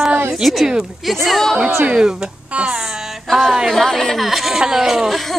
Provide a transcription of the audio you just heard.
YouTube. YouTube. Yes. Hi, Marin. Hello.